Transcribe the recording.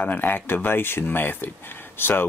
An activation method. So